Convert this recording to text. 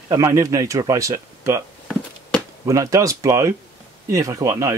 I may never need to replace it, but when it does blow, you never quite know.